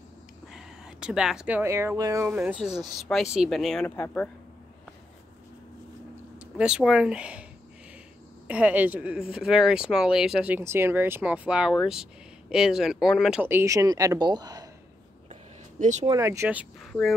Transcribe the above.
Tabasco heirloom, and this is a spicy banana pepper. This one is very small leaves, as you can see, and very small flowers. It is an ornamental Asian edible. This one I just pruned.